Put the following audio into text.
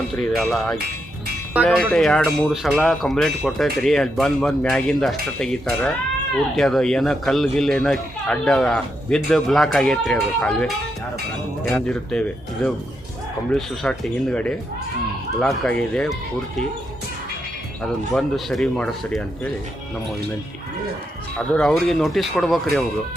ಅಂತ ಇದೆಲ್ಲ ಆಗಿ ಕಂಪ್ಲೇಂಟ್ 2-3 ಸಲ ಕಂಪ್ಲೇಂಟ್ ಕೊಟ್ಟೈತೆ ರೀ. ಅಲ್ಲಿ ಬಂದು ಬಂದು ಮ್ಯಾಗಿಂದ ಅಷ್ಟು ತೆಗಿತಾರೆ ಪೂರ್ತಿ. ಅದು ಏನೋ ಕಲ್ಲು ಗಿಲ್ಲು ಏನೋ ಅಡ್ಡ ಬಿದ್ದು ಬ್ಲಾಕ್ ಆಗೈತೆ ರೀ ಅದು ಕಾಲುವೆ. ಎಂದಿರ್ತೇವೆ. ಇದು ಕಂಬಳಿ ಸೊಸೈಟಿ ಹಿಂದ್ಗಡೆ ಬ್ಲಾಕ್ ಆಗಿದೆ ಪೂರ್ತಿ. ಅದನ್ನು ಬಂದು ಸರಿ ಮಾಡಿಸ್ರಿ ಅಂತೇಳಿ ನಮ್ಮ ವಿನಂತಿ. ಅದ್ರ ಅವ್ರಿಗೆ ನೋಟಿಸ್ ಕೊಡ್ಬೇಕ್ರಿ ಅವರು.